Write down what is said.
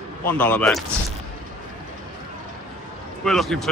$1 bet. We're looking for